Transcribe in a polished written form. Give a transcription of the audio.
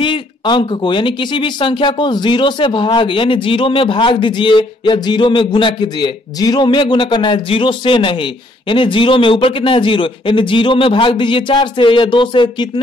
अंक को यानी किसी भी संख्या को जीरो से भाग यानी जीरो में भाग दीजिए या जीरो में गुना कीजिए। जीरो में गुना करना है, जीरो से नहीं, यानी जीरो में ऊपर कितना है जीरो, यानी जीरो में भाग दीजिए 4 से या 2 से, कितने।